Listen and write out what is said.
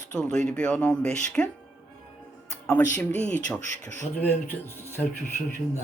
Tutulduydu bir 10-15 gün. Ama şimdi iyi çok şükür. Hadi benim Selçuk şimdi.